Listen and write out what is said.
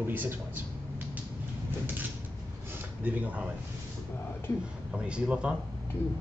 Will be 6 points. Leaving him how many? 2. How many is he left on? 2.